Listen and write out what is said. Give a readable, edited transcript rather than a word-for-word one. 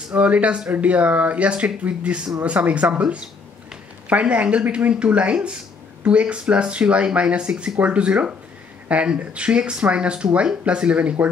Let us illustrate with this some examples. Find the angle between two lines 2x plus 3y minus 6 equal to 0 and 3x minus 2y plus 11 equal.